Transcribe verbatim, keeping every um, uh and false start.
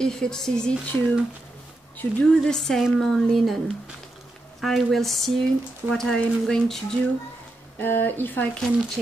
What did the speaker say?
If it's easy to to do the same on linen. I will see what I am going to do, uh, if I can.